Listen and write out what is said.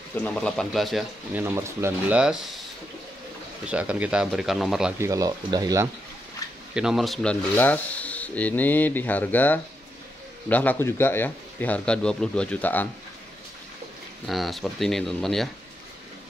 Itu nomor 18 ya. Ini nomor 19. Bisa akan kita berikan nomor lagi kalau udah hilang. Ini nomor 19 ini di harga udah laku juga ya, di harga 22 jutaan. Nah, seperti ini teman-teman ya.